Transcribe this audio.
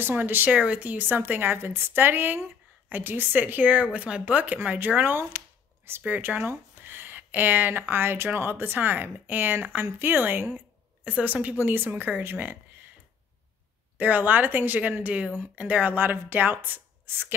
Just wanted to share with you something I've been studying. I do sit here with my book and my journal, spirit journal, and I journal all the time. And I'm feeling as though some people need some encouragement. There are a lot of things you're going to do, and there are a lot of doubts,